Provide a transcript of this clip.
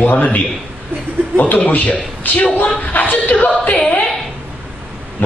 뭐 하는 데야? 어떤 곳이야? 지옥은 아주 뜨겁대.